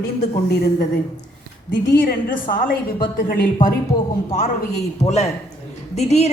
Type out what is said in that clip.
விடிந்து கொண்டிருந்தது. திடீரென்று சாலை விபத்துகளில் பறிபோகும் பார்வையைப் போல. திடீர்.